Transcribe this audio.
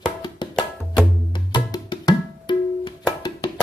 (no speech)